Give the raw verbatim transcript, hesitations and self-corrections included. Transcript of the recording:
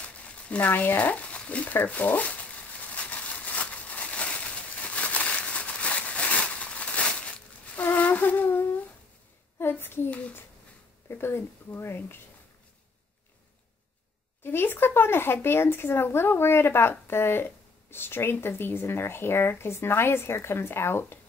Naya in purple. Oh, that's cute. Purple and orange. Do these clip on the headbands? Because I'm a little worried about the strength of these in their hair, because Naya's hair comes out.